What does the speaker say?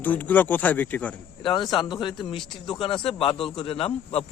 দুধগুলো কোথায় বিক্রি করেন? এটা আমাদের চান্দখালীতে মিষ্টির দোকান আছে, বাদল করে নাম, বা